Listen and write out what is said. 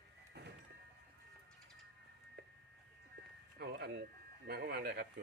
เอาอันหมายความว่าไงครับ